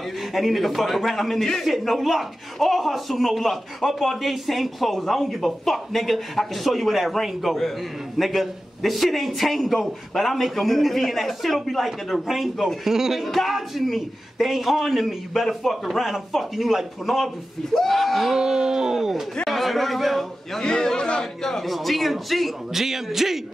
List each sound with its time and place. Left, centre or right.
0.3 s speech: centre
18.4 s speech: centre
19.4 s a man's voice: centre
20.6 s speech: centre